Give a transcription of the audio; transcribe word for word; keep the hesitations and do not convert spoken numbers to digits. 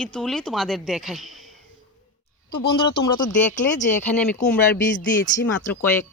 তুলি তোমাদের দেখাই। তো বন্ধুরা, তোমরা তো দেখলে যে এখানে আমি কুমড়ার বীজ দিয়েছি মাত্র কয়েক।